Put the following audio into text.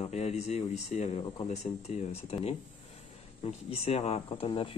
Réalisé au lycée au camp d'SMT cette année. Donc il sert à, quand on appuie